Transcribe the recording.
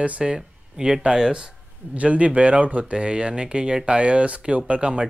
से ये टायर्स जल्दी वेयर आउट होते हैं, यानी कि ये टायर्स के ऊपर का